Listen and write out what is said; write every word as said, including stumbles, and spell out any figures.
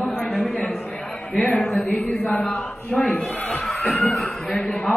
Find evidence where the deities are showing that how.